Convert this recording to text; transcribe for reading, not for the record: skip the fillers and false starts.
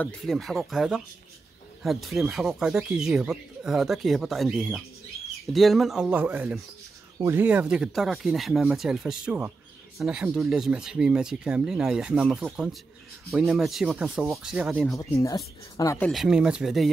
الدفلي محروق هذا، هاد الدفلي محروق هذا كيجي يهبط، هذا كيهبط عندي هنا ديال من الله اعلم. ولهي في ديك الدار كاينه حمامه تالفه شفتوها. أنا الحمد لله جمعت حميماتي كاملين، ها هي حمامه في القنت، وإنما هادشي ما كنسوقش ليه. غادي نهبط ننعس، أنا نعطي الحميمات بعدا.